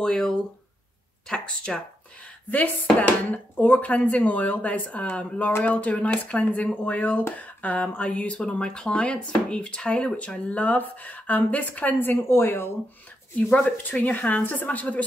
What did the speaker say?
Oil texture. This then, or a cleansing oil, there's L'Oreal do a nice cleansing oil. I use one on my clients from Eve Taylor, which I love. This cleansing oil, you rub it between your hands, doesn't matter whether it's